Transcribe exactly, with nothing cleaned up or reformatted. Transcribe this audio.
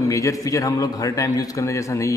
Major feature हम लोग हर time use करने जैसा नहीं।